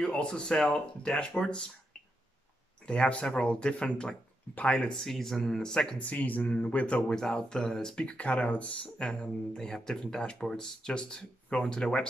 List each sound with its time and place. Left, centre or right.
0.0 s speech: centre
2.8 s speech: centre
4.9 s speech: centre
5.9 s speech: left
7.1 s speech: centre
8.0 s speech: left